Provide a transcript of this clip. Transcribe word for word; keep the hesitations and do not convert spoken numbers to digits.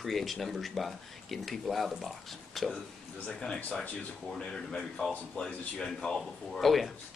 Creates numbers by getting people out of the box. So, Does, does that kind of excite you as a coordinator to maybe call some plays that you hadn't called before? Oh, yeah.